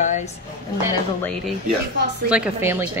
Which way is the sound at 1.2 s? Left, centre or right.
Centre.